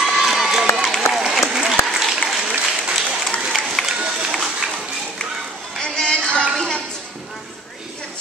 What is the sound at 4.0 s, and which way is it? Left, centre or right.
Run, right.